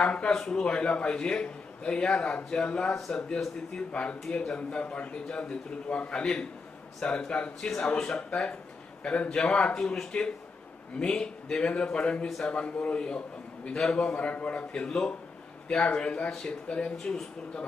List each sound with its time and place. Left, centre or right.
0.3 s a man's voice: centre
8.2 s a man's voice: left
13.7 s speech: centre
14.1 s a man's voice: left; by 17.2 s centre